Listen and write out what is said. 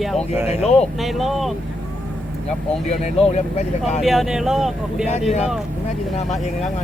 องค์เดียวในโลก ในโลก ครับองค์เดียวในโลกเรียกคุณแม่จินตนา องค์เดียวในโลกองค์เดียวในโลก คุณแม่จินตนามาเองนะครับงาน